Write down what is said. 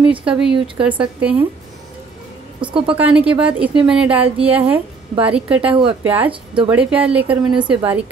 मिर्च का भी यूज कर सकते हैं। उसको पकाने के बाद इसमें मैंने डाल दिया है बारीक कटा हुआ प्याज। 2 बड़े प्याज लेकर मैंने उसे बारीक।